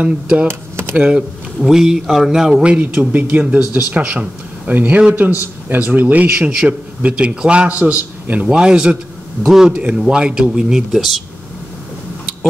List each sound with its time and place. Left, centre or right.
0.0 s a man's voice: right
0.5 s a sound: right
0.9 s speech: centre
2.6 s a man's voice: right
4.7 s a man's voice: right
6.3 s a man's voice: right
8.5 s speech: centre
9.4 s speech: centre
9.7 s speech: right
10.9 s speech: centre